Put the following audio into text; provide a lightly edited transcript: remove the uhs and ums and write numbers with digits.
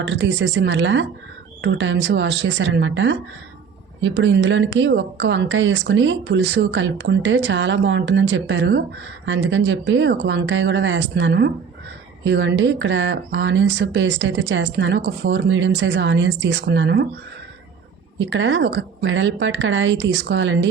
Water తీసేసి మళ్ళా 2 times wash చేశారనమాట. ఇప్పుడు ఇందులోనికి ఒక్క వంకాయ వేసుకుని పులుసు కలుపుకుంటే చాలా బాగుంటుందని చెప్పారు. అందుకని చెప్పి ఒక వంకాయ కూడా వేస్తున్నాను. ఇదిగోండి, ఇక్కడ ఆనియన్స్ పేస్ట్ అయితే చేస్తున్నాను. ఒక 4 medium size onions తీసుకున్నాను. ఇక్కడ ఒక వెడల్పాటి కడాయి తీసుకోవాలండి.